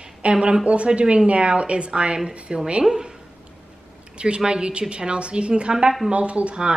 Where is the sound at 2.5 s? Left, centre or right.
Right.